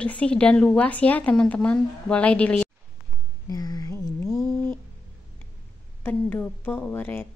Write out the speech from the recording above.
Bersih dan luas ya teman-teman, boleh dilihat. Nah, ini Pendopo.